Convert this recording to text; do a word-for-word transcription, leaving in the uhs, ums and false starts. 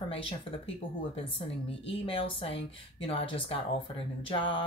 Information for the people who have been sending me emails saying, you know, I just got offered a new job.